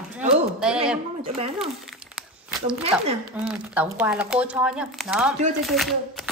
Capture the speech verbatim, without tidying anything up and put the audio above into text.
Ừ, đây đây, đây. Không có chỗ bán đâu. Đồng Tháp nè. Ừ, tổng quà là cô cho nhá. Đó. Chưa chưa chưa chưa.